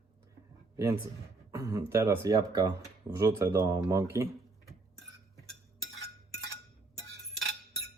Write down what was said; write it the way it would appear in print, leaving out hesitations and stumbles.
Więc teraz jabłka wrzucę do mąki.